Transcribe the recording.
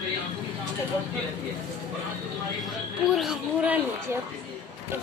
पूरा पूरा नीचे।